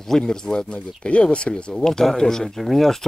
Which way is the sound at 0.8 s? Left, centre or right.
Left.